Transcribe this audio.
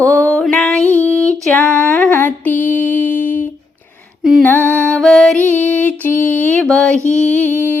होणाईच्या हाती. नवरीची बहीण.